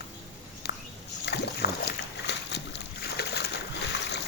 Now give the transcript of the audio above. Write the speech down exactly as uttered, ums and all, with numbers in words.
Okay.